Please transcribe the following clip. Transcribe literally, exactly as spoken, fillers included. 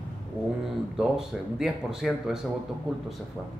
Un doce, un diez por ciento de ese voto oculto se fue.